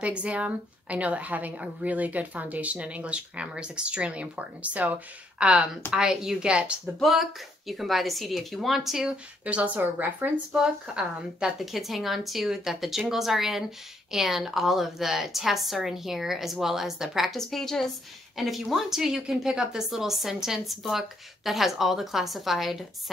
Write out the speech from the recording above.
Exam. I know that having a really good foundation in English grammar is extremely important. So you get the book, you can buy the CD if you want to. There's also a reference book that the kids hang on to, that the jingles are in, and all of the tests are in here, as well as the practice pages. And if you want to, you can pick up this little sentence book that has all the classified